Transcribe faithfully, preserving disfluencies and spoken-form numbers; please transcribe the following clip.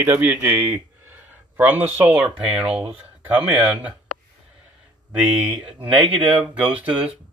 W G from the solar panels come in. The negative goes to this